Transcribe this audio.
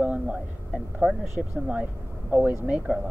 Well in life, and partnerships in life always make our life.